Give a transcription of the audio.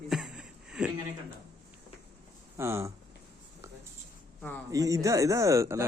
ഇങ്ങനെയൊക്കെ ഉണ്ടാവും. ആ, ഇതാ അല്ല.